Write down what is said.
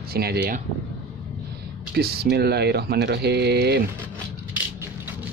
Sini aja ya. Bismillahirrahmanirrahim.